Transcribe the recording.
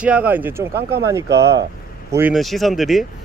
시야가 이제 좀 깜깜하니까 보이는 시선들이.